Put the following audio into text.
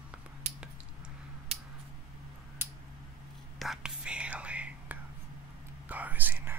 But that feeling of coziness.